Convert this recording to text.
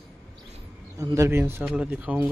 अंदर भी इंशाअल्लाह दिखाऊंगा।